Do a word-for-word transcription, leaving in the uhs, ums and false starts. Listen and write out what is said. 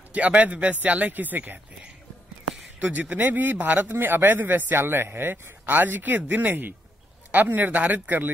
कि अवैध वेश्यालय किसे कहते हैं। तो जितने भी भारत में अवैध वेश्यालय है, आज के दिन ही आप निर्धारित कर लीजिए।